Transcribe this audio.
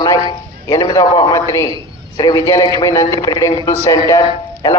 ఉన్నాయి. ఎనిమిదవ బహుమతిని Shri Vijayalakshmi Nandi breeding bull centre.